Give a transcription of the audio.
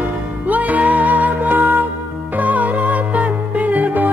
ويا معطرة.